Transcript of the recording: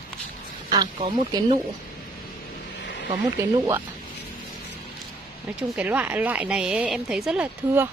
À, có một cái nụ. Có một cái nụ ạ. Nói chung cái loại này ấy, em thấy rất là thưa.